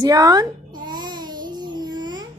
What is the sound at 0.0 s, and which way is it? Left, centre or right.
Babbling, centre.